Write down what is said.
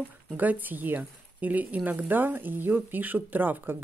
Готье, или иногда ее пишут травка.